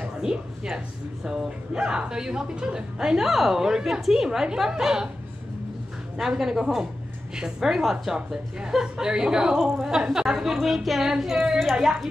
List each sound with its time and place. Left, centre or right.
0.2 s speech: centre
3.3 s speech: centre
6.1 s a woman's voice: centre